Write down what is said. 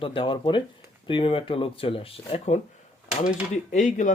দেওয়ার পরে প্রিমিয়াম একটা লুক চলে আসছে। এখন আমি যদি এই গ্লাস